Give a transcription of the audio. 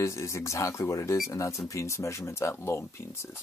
Is exactly what it is, and that's impedance measurements at low impedances.